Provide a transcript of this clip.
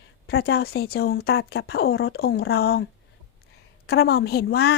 พระเจ้าเซจงตรัสกับพระโอรสองค์รอง กระหม่อมเห็นว่า